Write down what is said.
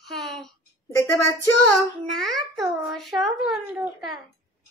হ্যাঁ। দেখতে পাচ্ছ? না তো, সব অন্ধকার।